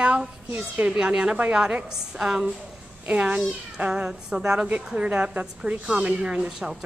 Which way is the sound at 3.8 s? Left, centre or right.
Centre.